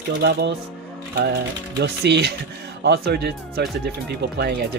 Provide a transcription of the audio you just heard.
Skill levels. You'll see all sorts of different people playing at